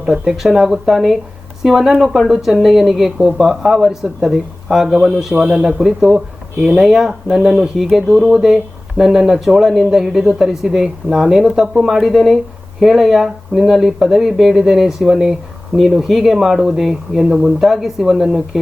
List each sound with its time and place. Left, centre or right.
0.0 s speech: centre